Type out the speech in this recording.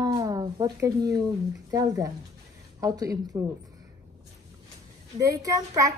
What can you tell them? How to improve? They can practice.